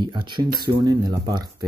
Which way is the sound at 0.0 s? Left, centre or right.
Centre.